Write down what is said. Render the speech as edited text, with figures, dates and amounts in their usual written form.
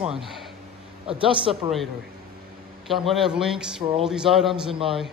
One, a dust separator. Okay, I'm going to have links for all these items in my